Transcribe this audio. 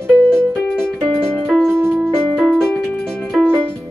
(no speech)